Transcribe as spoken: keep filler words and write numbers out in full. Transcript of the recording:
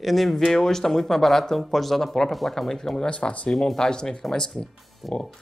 N V E hoje está muito mais barato, então pode usar na própria placa-mãe, que fica muito mais fácil. E montagem também fica mais clean. Vou.